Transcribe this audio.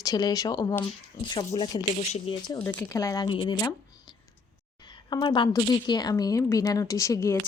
ছেলে এসে ও সবগুলা খেলতে বসে গিয়েছে, ওদেরকে খেলায় লাগিয়ে দিলাম। আমার বান্ধবীকে আমি বিনা নোটিশে গিয়েছি।